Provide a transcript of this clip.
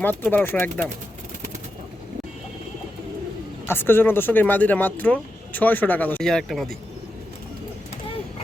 মাত্র 1200 একদম। আজকের জন্য দর্শক এই মাদিটা মাত্র 600 টাকা। দর্শক, একটা মাদি।